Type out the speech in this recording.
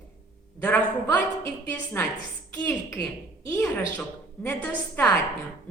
Дорахувати і впізнати, скільки іграшок недостатньо.